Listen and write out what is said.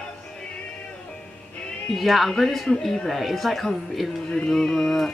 Yeah, I got this from eBay. It's like a.